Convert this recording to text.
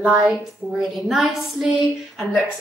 Light really nicely and looks